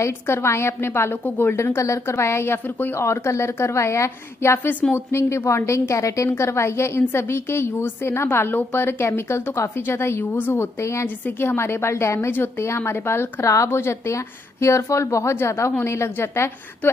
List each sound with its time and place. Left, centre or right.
0.0 s a woman's voice: left
3.0 s a woman's voice: left
11.1 s a woman's voice: left